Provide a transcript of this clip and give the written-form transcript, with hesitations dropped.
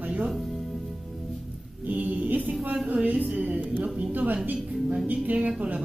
Mayor. Y este cuadro lo pintó Van Dyck. Van Dyck era colaborador.